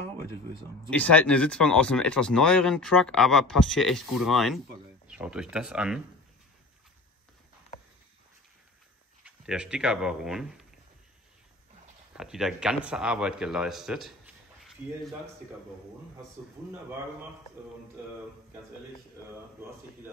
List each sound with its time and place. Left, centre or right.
0.8 s speech: centre
9.2 s speech: centre
12.2 s speech: centre